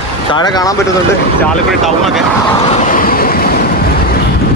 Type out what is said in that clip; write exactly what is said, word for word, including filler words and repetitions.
താഴെ കാണാൻ പറ്റുന്നുണ്ട് ചാലക്കുടി ടൗണൊക്കെ.